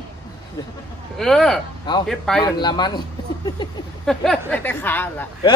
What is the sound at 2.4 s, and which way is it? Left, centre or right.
Speech, centre.